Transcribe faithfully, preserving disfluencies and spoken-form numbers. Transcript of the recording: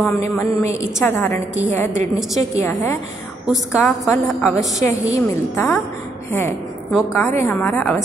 हमने मन में इच्छा धारण की है, दृढ़ निश्चय किया है, उसका फल अवश्य ही मिलता है, वो कार्य हमारा अवश्य।